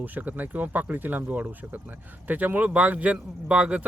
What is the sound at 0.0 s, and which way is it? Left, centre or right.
Speech, right.